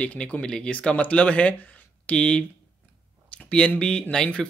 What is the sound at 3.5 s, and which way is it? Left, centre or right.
Speech, left.